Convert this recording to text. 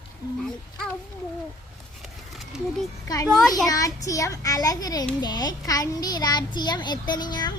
கண்டி ராச்சியம் அழகு 2. கண்டி ராச்சியம் எத்தனையாம்?